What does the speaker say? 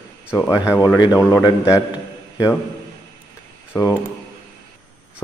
So I have already downloaded that here. So